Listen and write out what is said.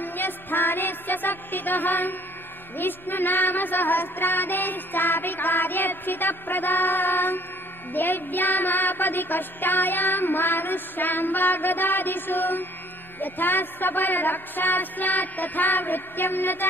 अन्यस्थानेस्य शक्तितः। विष्णुनाम सहस्रादेश्चापि कार्यक्षितप्रदा। देव्यामापदि कष्टायां मानुष्यां वा गदादिषु। यथा स्वपररक्षा स्यात् तथा वृत्त्यं न।